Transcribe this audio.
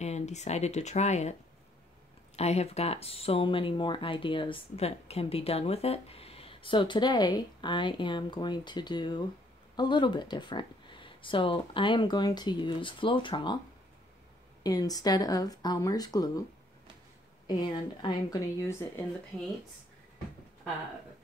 And decided to try it, I have got so many more ideas that can be done with it. So today I am going to do a little bit different. So I am going to use Floetrol instead of Elmer's glue, and I'm going to use it in the paints.